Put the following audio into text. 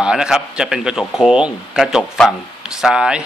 นะครับจะเป็นกระจกโค้ง กระจกฝั่งซ้าย